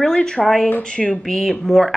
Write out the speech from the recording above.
Really trying to be more